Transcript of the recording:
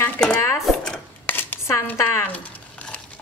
Gelas santan.